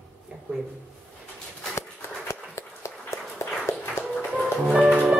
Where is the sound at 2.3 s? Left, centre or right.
Left.